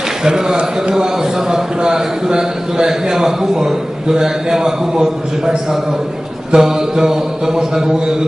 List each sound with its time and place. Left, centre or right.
0.3 s a man's voice: right
6.5 s a man's voice: right